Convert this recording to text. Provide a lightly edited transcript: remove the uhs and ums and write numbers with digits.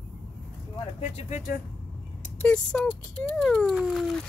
You want a picture? He's so cute.